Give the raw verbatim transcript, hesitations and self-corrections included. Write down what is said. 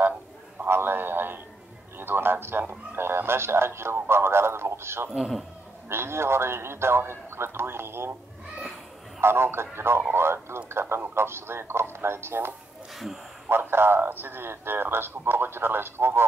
Waxaan leeyahay ciid wanaagsan. Meesha aan joogo waa magaalada Muqdisho. Ciidihii hore iyo ciidan waxay ku kala duwan yihiin xanuunka jiro oo adduunka dhan qabsaday, COVID nineteen. Marka sidii dee laysku booqan jiro layskuma booqan.